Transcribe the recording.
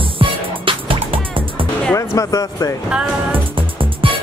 Yeah. When's my birthday?